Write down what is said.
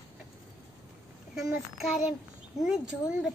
നമസ്കാരം. ഇന്ന് ജൂൺ.